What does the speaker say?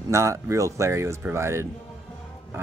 Not real clarity was provided.